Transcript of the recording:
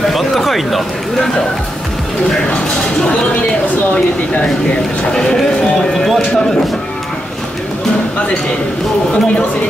あったかいんだ。お好みでお酢を入れていただいて。これどうやって食べるの？混ぜて、お好みでお酢入れ。